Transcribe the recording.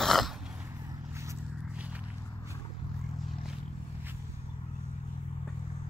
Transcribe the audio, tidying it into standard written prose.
(no speech)